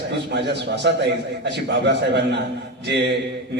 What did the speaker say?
तूच माझ्या श्वासात आहेस, अशी बाबासाहेबांना जे.